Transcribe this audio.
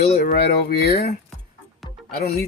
It right over here. I don't need